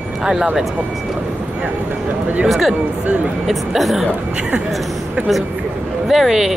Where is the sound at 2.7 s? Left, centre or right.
Right.